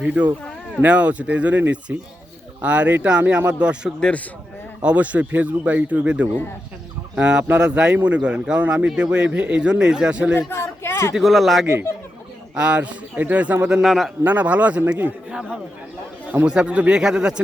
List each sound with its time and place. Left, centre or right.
0.0 s a man's voice: centre
10.5 s a sound: left
11.1 s speech: centre
12.5 s a man's voice: centre
13.8 s speech: centre
14.3 s a man's voice: right